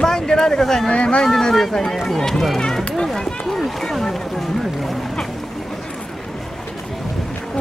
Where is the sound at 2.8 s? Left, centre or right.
Left.